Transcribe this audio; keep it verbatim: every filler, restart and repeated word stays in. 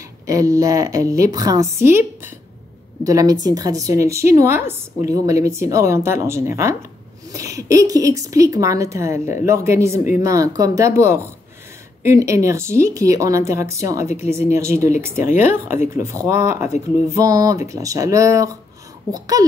Les principes de la médecine traditionnelle chinoise, واللي هما les médecines orientales en général, et qui explique معناتها l'organisme humain comme d'abord une énergie qui est en interaction avec les énergies de l'extérieur, avec le froid, avec le vent, avec la chaleur. وقال.